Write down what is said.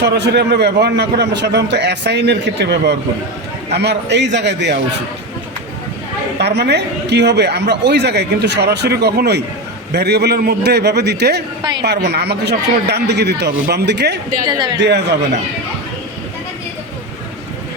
সরাসরি আমরা ব্যবহার না করে আমরা সাধারণত অ্যাসাইনের ক্ষেত্রে ব্যবহার করি। আমার এই জায়গায় দেওয়া উচিত। তার মানে কি হবে? আমরা ওই জায়গায় কিন্তু সরাসরি কখনোই ভ্যারিয়েবলের মধ্যে এভাবে দিতে পারি না। পারবো না। আমাকে সবসময় ডান দিকে দিতে হবে, বাম দিকে দেওয়া যাবে না। দেওয়া যাবে না।